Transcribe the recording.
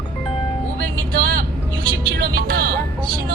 500m 앞 60km 신호.